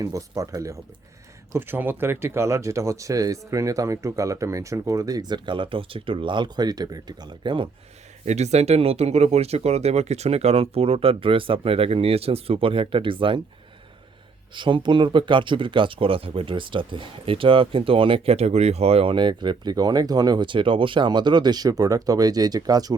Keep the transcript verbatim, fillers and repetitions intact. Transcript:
Inbox পাঠালে হবে। খুব চমৎকার একটি কালার, যেটা হচ্ছে স্ক্রিনে তো আমি একটু কালারটা মেনশন করে দিই। এক্সাক্ট কালারটা হচ্ছে একটু লাল খয়েরি টাইপের একটি কালার, কেমন? এই ডিজাইনটা নতুন করে পরিচয় করে দেওয়ার কিছু নেই, কারণ পুরোটা ড্রেস আপনি এর আগে নিয়েছেন। সুপার একটা ডিজাইন, সম্পূর্ণরূপে কারচুপির কাজ করা থাকবে ড্রেসটাতে। এটা কিন্তু অনেক ক্যাটাগরি হয়, অনেক রেপ্লিকা, অনেক ধরনের হচ্ছে। এটা অবশ্যই আমাদেরও দেশীয় প্রোডাক্ট, তবে এই যে এই যে কাজগুলো।